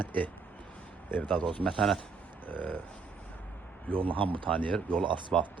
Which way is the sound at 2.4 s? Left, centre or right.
Left.